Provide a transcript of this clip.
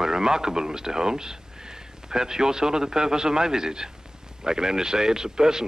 Remarkable, Mr. Holmes. Perhaps you also know the purpose of my visit. I can only say it's a personal.